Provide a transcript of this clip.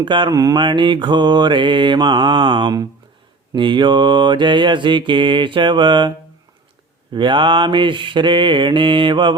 కర్మణి ఘోరే మాం నియోజయసి కేశవ. వ్యామిశ్రేణేవ.